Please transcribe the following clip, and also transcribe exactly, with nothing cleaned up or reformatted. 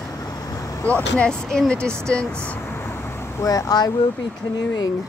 Loch Ness in the distance, where I will be canoeing.